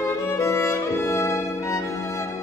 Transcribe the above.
(no speech)